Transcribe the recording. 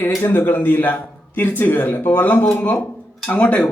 ഇഴജന്തുക്കൾ എന്ത് ചെയ്യില്ല, തിരിച്ചു കയറില്ല. അപ്പോൾ വെള്ളം പോകുമ്പോൾ അങ്ങോട്ടേക്ക്.